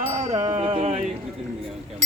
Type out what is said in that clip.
வாராய்.